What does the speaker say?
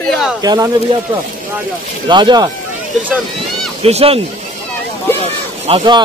क्या नाम है भैया आपका? राजा। राजा। कृष्ण। कृष्ण। आकाश।